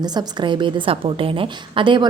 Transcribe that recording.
ഒന്ന് സബ്സ്ക്രൈബ് ചെയ്ത് സപ്പോർട്ട് ചെയ്യണേ. അതേപോലെ.